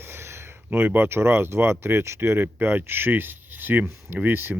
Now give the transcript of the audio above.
Ну і бачу: раз, два, три, чотири, п'ять, шість, сім, вісім.